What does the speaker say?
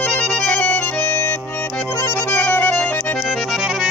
(no speech)